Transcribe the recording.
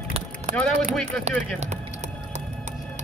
No, that was weak. Let's do it again.